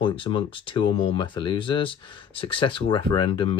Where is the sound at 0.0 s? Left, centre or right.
Centre.